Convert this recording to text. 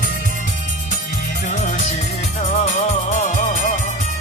이루시나.